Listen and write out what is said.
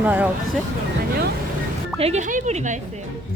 나요 혹시? 아니요. 되게 하이볼이 맛있어요.